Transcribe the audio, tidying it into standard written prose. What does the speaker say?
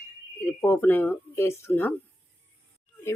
ఇది పోపును వేస్తున్నా.